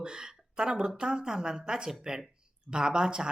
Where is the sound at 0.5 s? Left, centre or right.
Right.